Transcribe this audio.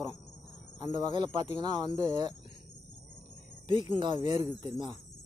அந்த வகையில் பார்த்தீங்கன்னா வந்து பீக்கங்காய் வேர் இருக்குது தெரியுமா?